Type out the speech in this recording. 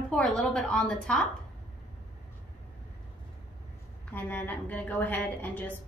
Pour a little bit on the top, and then I'm gonna go ahead and just